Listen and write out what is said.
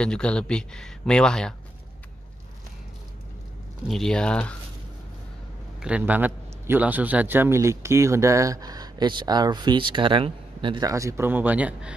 Dan juga lebih mewah ya. Ini dia, keren banget. Yuk langsung saja miliki Honda HR-V sekarang. Nanti tak kasih promo banyak.